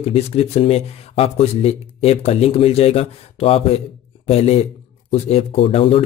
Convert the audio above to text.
Description में आपको इस ऐप का लिंक मिल जाएगा, तो आप पहले उस ऐप को डाउनलोड।